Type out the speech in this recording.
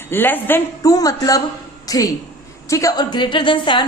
Less than 2 मतलब 3, ठीक है, और ग्रेटर देन 7।